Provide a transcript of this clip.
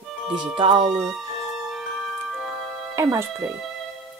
digital. É mais por aí.